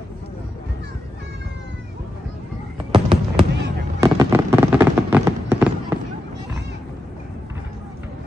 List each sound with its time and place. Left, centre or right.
2.9 s fireworks: centre